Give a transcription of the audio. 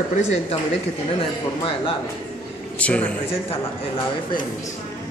Representa, miren que tienen en forma del ala. Sí. Esto representa el ave fénix.